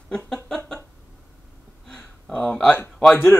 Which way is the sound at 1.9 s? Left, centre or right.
Centre.